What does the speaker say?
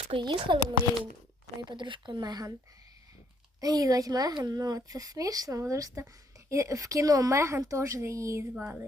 Їхали моєю подружкою Меган. Її звати Меган, ну це смішно, тому що і в кіно Меган теж її звали.